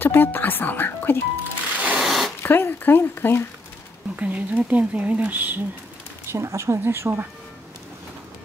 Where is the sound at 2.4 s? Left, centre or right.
Left.